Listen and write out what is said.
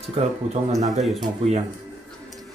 这个普通的那个有什么不一样？